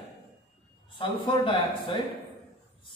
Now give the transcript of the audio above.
Sulphur dioxide.